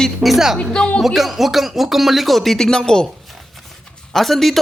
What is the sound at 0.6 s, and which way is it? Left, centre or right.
Speech, centre.